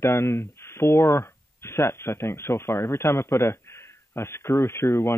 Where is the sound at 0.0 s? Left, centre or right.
Left.